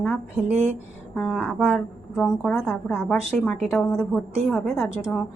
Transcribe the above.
না ফেলে আবার রং করা, তারপরে আবার সেই মাটিটা ওর মধ্যে ভরতেই হবে, তার জন্য।